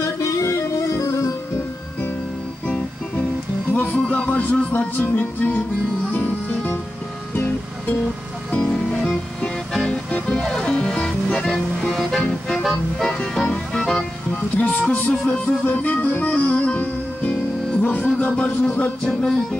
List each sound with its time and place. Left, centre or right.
0.0 s music: left
3.7 s music: left
8.6 s music: centre
14.6 s music: left
19.0 s music: centre